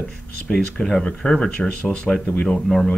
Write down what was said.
Space could have a curvature so slight that we don't normally